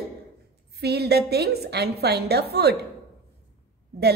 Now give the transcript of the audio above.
Feel the things and find the food. The